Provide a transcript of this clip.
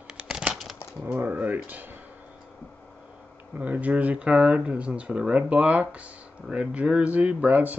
Alright. Another jersey card. This one's for the Redblacks. Red jersey, Brad.